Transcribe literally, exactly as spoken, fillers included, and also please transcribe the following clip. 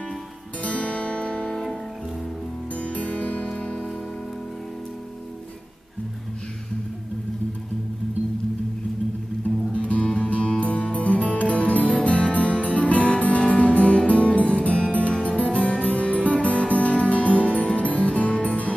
(no speech)